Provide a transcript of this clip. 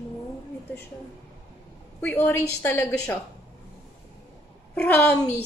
Ito siya. Uy, orange talaga siya. Promise.